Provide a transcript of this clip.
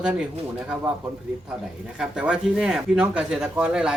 ท่านได้ฮู้นะครับว่าผลผลิตเท่าใดนะครับ แต่ว่าที่แน่พี่น้องเกษตรกรหลายๆ